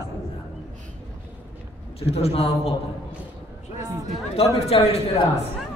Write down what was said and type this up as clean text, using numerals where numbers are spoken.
Czy ktoś ma ochotę? Kto by chciał jeszcze raz?